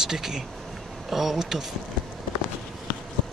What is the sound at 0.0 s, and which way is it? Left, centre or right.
Speech, centre.